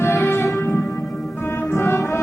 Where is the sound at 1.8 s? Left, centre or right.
Left.